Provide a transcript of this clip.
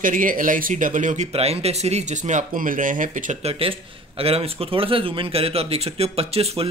करिए LIC AAO की prime test series, जिसमें आपको मिल रहे हैं 75 टेस्ट। अगर हम इसको थोड़ा सा जूम इन करें तो आप देख सकते हो 25 फुल।